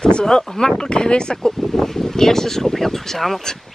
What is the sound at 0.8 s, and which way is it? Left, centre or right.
Speech, left.